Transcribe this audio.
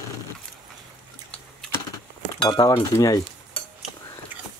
အီၣ်တၢ်အီၣ်နထံညါအံၤ.